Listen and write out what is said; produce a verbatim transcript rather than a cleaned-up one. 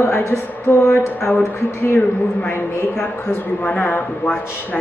I just thought I would quickly remove my makeup because we wanna watch like.